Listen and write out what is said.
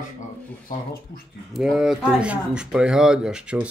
A to sa rozpuští. Nie, to už preháňaš, čo.